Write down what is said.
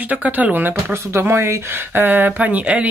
Do Kataluny, po prostu do mojej pani Eli.